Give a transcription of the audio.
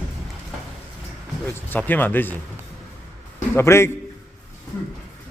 잡히면 안 되지. 자, 브레이크.